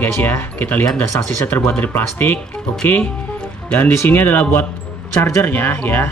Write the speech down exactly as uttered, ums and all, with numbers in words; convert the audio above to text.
Guys ya, kita lihat sasisnya terbuat dari plastik, oke. Dan di sini adalah buat chargernya ya.